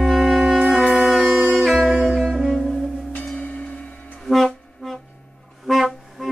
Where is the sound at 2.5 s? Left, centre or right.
Centre.